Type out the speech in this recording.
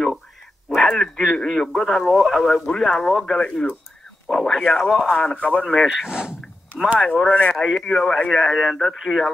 Waxa la dilo iyo god ha loo guryaha loo gala iyo waa waxyaabo aan qaban meesha. Ma ay odhanay, ayagii waxay yidhaahdeen dadkii.